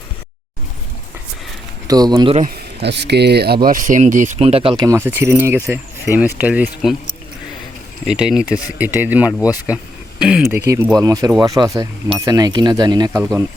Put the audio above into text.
তো বন্ধুরা, আজকে আবার সেম যে স্পুনটা কালকে মাছে ছিঁড়ে নিয়ে গেছে, সেম স্টাইলের স্পুন এটাই নিতেছি, এটাই দিয়ে মারবো আজকে। দেখি বোয়াল মাছের ওয়াশও আছে, মাছে নাই কিনা জানি না, কালকে।